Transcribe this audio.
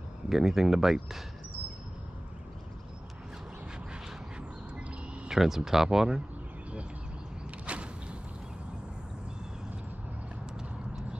Get anything to bite. Trying some topwater? Yeah.